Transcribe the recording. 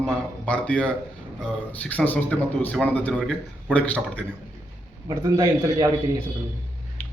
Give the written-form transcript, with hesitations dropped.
ನಮ್ಮ ಭಾರತೀಯ ಶಿಕ್ಷಣ ಸಂಸ್ಥೆ ಮತ್ತು ಶಿವಾನಂದ ಜನವರಿಗೆ ಕೊಡೋಕ್ಕೆ ಇಷ್ಟಪಡ್ತೇನೆ. ಬಡತನದ ಎಂತಲಿಗೆ ಯಾವ ರೀತಿ ಹೆಸರು ಬಂದಿದೆ?